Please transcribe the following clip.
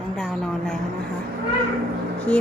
น้องดาวนอนแล้วนะคะ